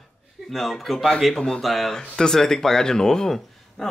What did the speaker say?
Não, porque eu paguei pra montar ela. Então você vai ter que pagar de novo? Não.